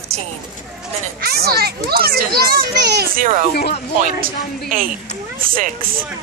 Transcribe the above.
15 minutes. I want more Distance zombies. 0.86.